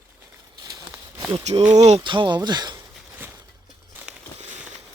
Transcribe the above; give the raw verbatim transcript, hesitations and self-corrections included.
또 쭉 타고 가보자.